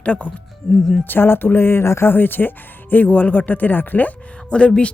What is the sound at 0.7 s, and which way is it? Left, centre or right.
Speech, centre.